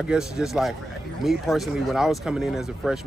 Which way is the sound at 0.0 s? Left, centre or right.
Centre.